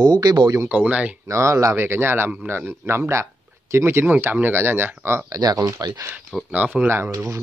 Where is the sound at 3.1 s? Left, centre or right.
Right.